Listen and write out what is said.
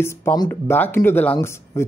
Is pumped back into the lungs with